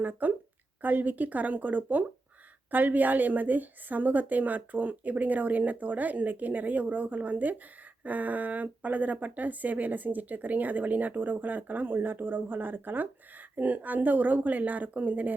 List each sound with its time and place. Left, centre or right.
0.0 s speech: right